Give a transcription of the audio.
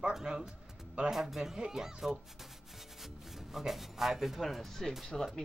Smartnose, but I haven't been hit yet, so... Okay, I've been put in a suit, so let me